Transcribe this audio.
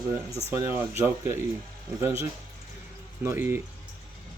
Zasłaniała grzałkę i wężyk. No i